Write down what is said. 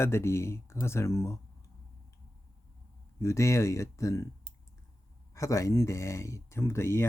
들이 그것을 뭐 유대의 어떤 하도 아닌데 전부 다.